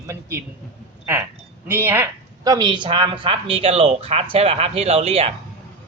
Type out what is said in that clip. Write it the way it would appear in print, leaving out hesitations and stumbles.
มันกิน อ่ะนี่ฮะ ก็มีชามคัดมีกะโหลกคัดใช่ป่ะครับที่เราเรียก